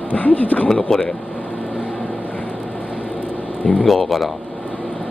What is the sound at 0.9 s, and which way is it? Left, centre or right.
Speech, centre.